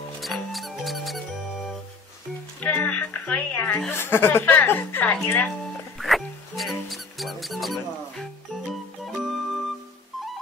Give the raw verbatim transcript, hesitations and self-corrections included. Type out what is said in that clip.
对啊，还可以啊，又不过分，咋的了？嗯。完了，他们。